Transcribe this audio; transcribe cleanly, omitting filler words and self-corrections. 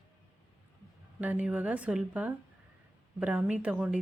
ನಾನಿವಾಗ ಸ್ವಲ್ಪ ಬ್ರಾಹ್ಮಿ.